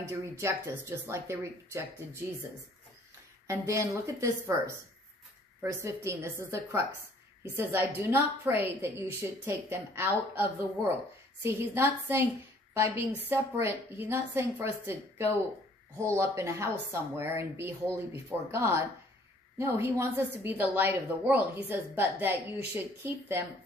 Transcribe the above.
To reject us, just like they rejected Jesus. And then look at this verse, verse 15. This is the crux. He says, I do not pray that you should take them out of the world. See, he's not saying by being separate, he's not saying for us to go hole up in a house somewhere and be holy before God. No, he wants us to be the light of the world. He says, but that you should keep them